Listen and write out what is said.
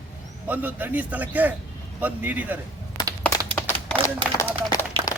ಬಂದು ಧರಣಿ ಸ್ಥಳಕ್ಕೆ ಬಂದು ನೀಡಿದ್ದಾರೆ. ಅವರಿಂದ ಮಾತಾಡ್ತಾರೆ.